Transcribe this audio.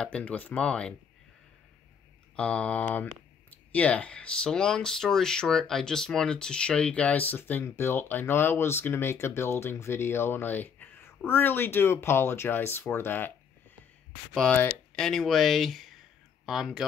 Happened with mine. Yeah, so long story short, I just wanted to show you guys the thing built. I know I was going to make a building video, and I really do apologize for that. But anyway, I'm going.